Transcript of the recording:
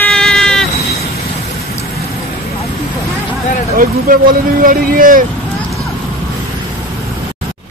ওই গ্রুপে বলে দিবি বাড়ি গিয়ে।